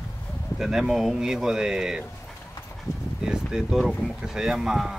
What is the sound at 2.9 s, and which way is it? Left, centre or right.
Speech, left.